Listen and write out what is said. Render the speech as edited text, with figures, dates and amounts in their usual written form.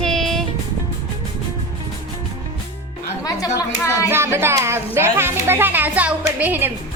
છે. આ બધા બેઠા અમે બધાને આ ઉપર બેહીને.